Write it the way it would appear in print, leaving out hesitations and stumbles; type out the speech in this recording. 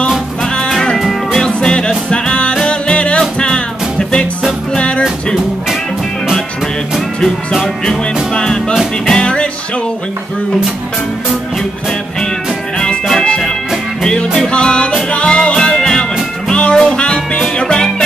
On fire. We'll set aside a little time to fix a flat or two. My tread tubes are doing fine, but the air is showing through. You clap hands and I'll start shouting. We'll do all the law allowing. Tomorrow I'll be right back.